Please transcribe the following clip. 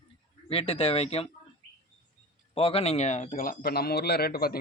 வீட்டு தேவைக்கும் போக நீங்கள் எடுத்துக்கலாம். இப்போ நம்ம ஊரில் ரேட்டு பார்த்தீங்கன்னா.